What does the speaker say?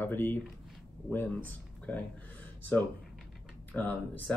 Gravity wins, okay? So